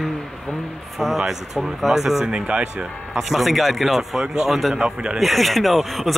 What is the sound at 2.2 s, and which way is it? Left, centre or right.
Speech, right.